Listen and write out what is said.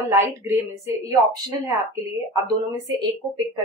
Light grey में से, ये ऑप्शनल है आपके लिए, आप दोनों में से एक को पिक कर।